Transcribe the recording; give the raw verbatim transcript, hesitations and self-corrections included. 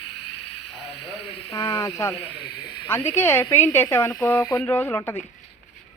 చాలు. అందుకే పెయింట్ వేసామనుకో కొన్ని రోజులు ఉంటుంది.